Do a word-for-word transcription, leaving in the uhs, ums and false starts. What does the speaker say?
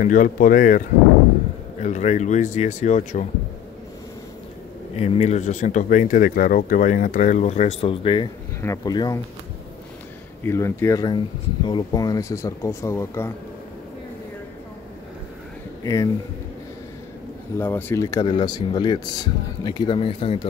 Ascendió al poder el rey Luis dieciocho en mil ochocientos veinte, declaró que vayan a traer los restos de Napoleón y lo entierren o lo pongan en ese sarcófago acá en la Basílica de las Invalides. Aquí también están enterrados.